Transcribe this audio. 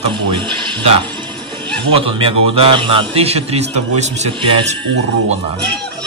Тобой. Да. Вот он, мега удар на 1385 урона.